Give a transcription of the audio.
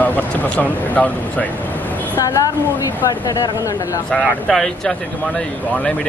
കുറച്ച് പ്രശ്നം ഉണ്ടാവുന്ന ദിവസമായിരുന്നു. സലാർ മൂവി ഇപ്പൊ അടുത്തിടെ ഇറങ്ങുന്നുണ്ടല്ലോ. അടുത്ത ആഴ്ച ശരിക്കുമാണ് ഈ ഓൺലൈൻ മീഡിയ.